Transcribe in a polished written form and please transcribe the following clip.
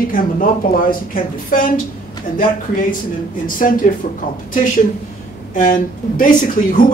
He can monopolize, he can defend, and that creates an incentive for competition. And basically, who